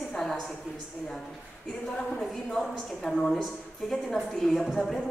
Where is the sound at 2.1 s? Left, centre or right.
Centre.